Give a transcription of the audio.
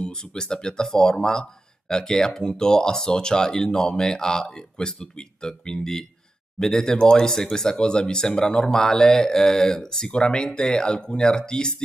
su questa piattaforma che appunto associa il nome a questo tweet. Quindi vedete voi se questa cosa vi sembra normale. Sicuramente alcuni artisti